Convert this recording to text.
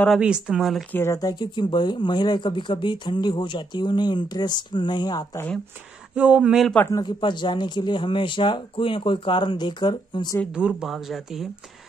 भी इस्तेमाल किया जाता है, क्योंकि महिलाएं कभी कभी ठंडी हो जाती है, उन्हें इंटरेस्ट नहीं आता है, वो मेल पार्टनर के पास जाने के लिए हमेशा कोई ना कोई कारण देकर उनसे दूर भाग जाती है।